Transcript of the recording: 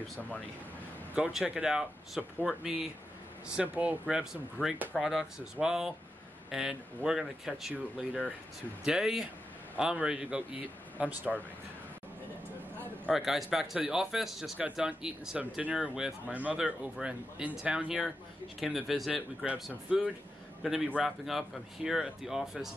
Some money. Go check it out. Support me. Simple. Grab some great products as well. And we're going to catch you later today. I'm ready to go eat. I'm starving. All right, guys, back to the office. Just got done eating some dinner with my mother over in town here. She came to visit. We grabbed some food. I'm going to be wrapping up. I'm here at the office.